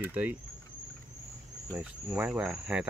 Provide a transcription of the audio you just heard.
Tí này ngoái qua hai.